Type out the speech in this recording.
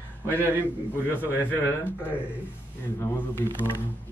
Oye, bien curioso ese, ¿verdad? El famoso piporro.